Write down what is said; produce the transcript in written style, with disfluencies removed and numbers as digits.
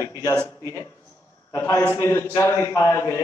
लिखी जा सकती है। तथा इसमें जो चर दिखाया गया है।